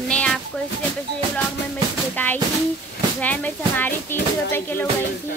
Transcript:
हमने आपको इससे पिछले ब्लॉग में मिर्च दिखाई थी, वह मिर्च हमारी 30 रुपये किलो गई थी।